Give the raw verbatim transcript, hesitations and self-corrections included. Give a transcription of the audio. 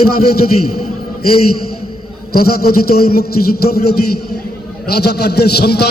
এভাবে যদি এই তথাকথিত এই মুক্তিযুদ্ধ বিরোধী রাজাকারদের সন্তান।